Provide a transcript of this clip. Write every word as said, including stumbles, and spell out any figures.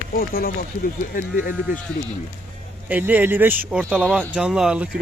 Ortalama kilosu elli elli beş kilo gibi. elli elli beş ortalama canlı ağırlık kilo.